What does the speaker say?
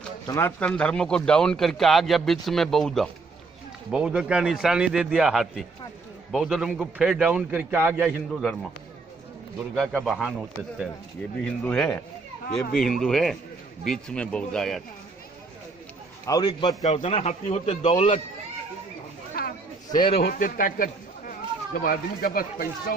सनातन धर्म को डाउन करके आ गया बीच में बौद्ध, बौद्ध का निशानी दे दिया हाथी। बौद्ध धर्म को फिर डाउन करके आ गया हिंदू धर्म। दुर्गा का वाहन होते शेर, ये भी हिंदू है, ये भी हिंदू है, बीच में बौद्ध आया था। और एक बात क्या होता है ना, हाथी होते दौलत, शेर होते ताकत। जब आदमी के पास पैसा।